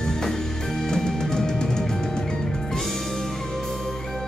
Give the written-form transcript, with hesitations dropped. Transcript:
(no speech)